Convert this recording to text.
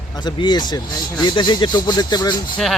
আচ্ছা, বিয়ে এসেছেন, বিয়েতে এসে এই যে টোপর দেখতে পেলেন।